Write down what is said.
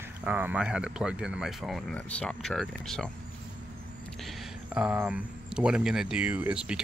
I had it plugged into my phone and it stopped charging. So what I'm gonna do is, because